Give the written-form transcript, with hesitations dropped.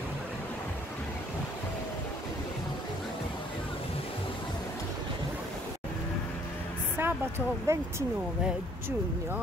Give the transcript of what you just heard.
Sabato 29 giugno.